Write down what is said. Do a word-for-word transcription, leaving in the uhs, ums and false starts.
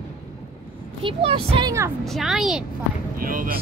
People are setting off giant fireworks. You know that.